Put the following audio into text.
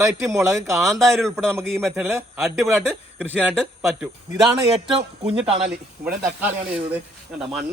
Variety മുളക്, കാന്താരി ഉൾപ്പെടെ നമുക്ക് ഈ മെത്തേഡിൽ അടിപൊളിയായിട്ട് കൃഷി ചെയ്യാനായിട്ട് പറ്റും. ഇതാണ് ഏറ്റവും കുഞ്ഞു ടണല്. ഇവിടെ തക്കാളിയാണ് ചെയ്തത്. കണ്ട മണ്ണ്.